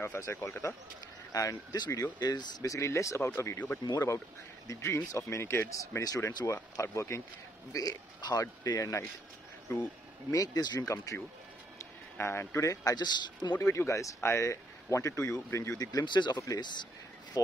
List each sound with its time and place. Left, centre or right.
0.0 s speech: left
1.3 s speech: left
2.7 s speech: left
7.7 s speech: left
10.3 s speech: left
12.2 s speech: left
12.9 s speech: left
13.6 s speech: left
15.8 s speech: left